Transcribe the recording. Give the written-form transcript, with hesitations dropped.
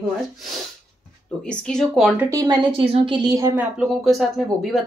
हूँ आज। तो इसकी जो क्वांटिटी मैंने चीज़ों की ली है मैं आप लोगों के साथ में वो भी बता।